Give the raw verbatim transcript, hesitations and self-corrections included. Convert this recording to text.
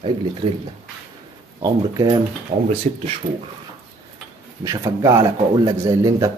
عجل تريلا. عمر كام؟ عمر ست شهور. مش هفجع لك وأقول لك زي اللي انت.